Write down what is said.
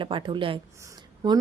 पाठवले आहे. म्हणून.